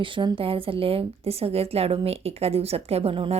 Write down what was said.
मिश्रण तयार झाले आहे. ते सगळेच लाडू मी एका दिवसात काय बनवणार.